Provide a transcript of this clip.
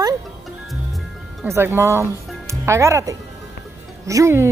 He's like, Mom, agárrate.